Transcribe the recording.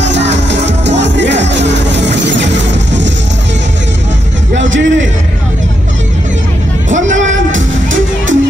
Yeah. Yo, Genie. Come now, man.